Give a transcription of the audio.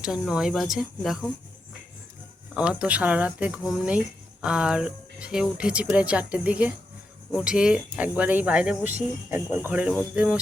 9 বাজে। দেখো আমার তো সারা রাতে ঘুম নেই, আর সে উঠেছি প্রায় 4টের দিকে। উঠে একবার এই বাইরে বসি, একবার ঘরের মধ্যে।